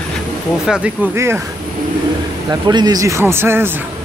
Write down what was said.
Pour vous faire découvrir la Polynésie française.